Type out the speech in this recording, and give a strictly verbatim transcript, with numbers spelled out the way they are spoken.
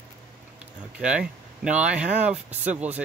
Okay, now I have Civilization.